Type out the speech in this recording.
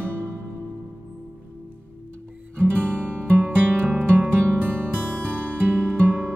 (no speech)